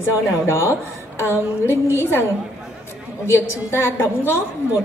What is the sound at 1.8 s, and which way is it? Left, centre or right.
Speech, left.